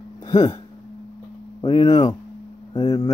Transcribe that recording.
Huh. What do you know? I didn't.